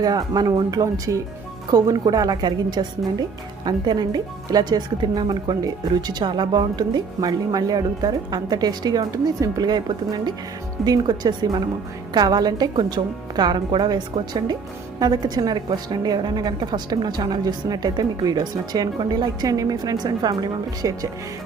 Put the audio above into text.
మన ఒంట్లోంచి కొవ్వును కూడా అలా కరిగించేస్తుందండి. అంతేనండి. ఇలా చేసుకు తిన్నామనుకోండి రుచి చాలా బాగుంటుంది, మళ్ళీ మళ్ళీ అడుగుతారు, అంత టేస్టీగా ఉంటుంది, సింపుల్గా అయిపోతుందండి. దీనికి వచ్చేసి మనము కావాలంటే కొంచెం కారం కూడా వేసుకోవచ్చండి. అదొక చిన్న రిక్వెస్ట్ అండి. ఎవరైనా కనుక ఫస్ట్ టైం నా ఛానల్ చూస్తున్నట్టయితే మీకు వీడియోస్ నచ్చాయనుకోండి, లైక్ చేయండి, మీ friends and family మెంబర్కి share చేయండి.